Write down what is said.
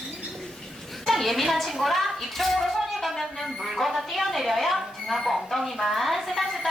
살짝 예민한 친구라 이쪽으로 손이 가면은 물거나 뛰어내려요. 등하고 엉덩이만 쓰담쓰담.